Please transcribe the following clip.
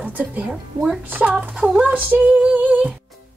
Build-A-Bear Workshop plushie.